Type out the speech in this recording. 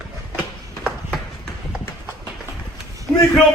Mikro.